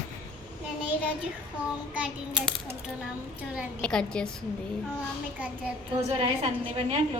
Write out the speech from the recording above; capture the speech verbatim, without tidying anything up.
నేను ఈరోజు home cutting చేసుకుంటున్నాము చూడండి. కట్ చేస్తుంది. మా మమ్మీ కట్ చేస్తుంది. Close your eyes and Nivanya.